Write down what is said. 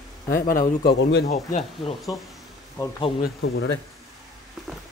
Đấy, ban đầu nhu cầu còn nguyên hộp nhá, nguyên hộp xốp. Còn thùng này, thùng của nó đây.